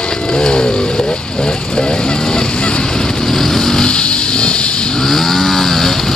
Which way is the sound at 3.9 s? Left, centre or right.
Left.